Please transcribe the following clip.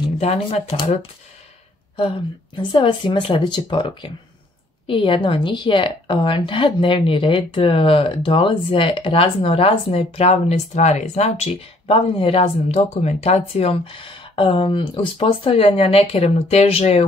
Danima tarot za vas ima sledeće poruke. I jedna od njih je na dnevni red dolaze razno razne pravne stvari, znači bavljenje raznom dokumentacijom, uspostavljanja neke ravnoteže.